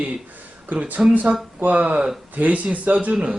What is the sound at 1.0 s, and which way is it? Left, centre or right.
Speech, right.